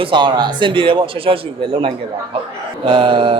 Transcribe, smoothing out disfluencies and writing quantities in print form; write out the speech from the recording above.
ဆောင်ရတာအဆင်ပြေတယ်ပေါ့။ရှော့ရှော့ရှူပဲလုပ်နိုင်ခဲ့ပါတယ်ဟုတ်အဲ။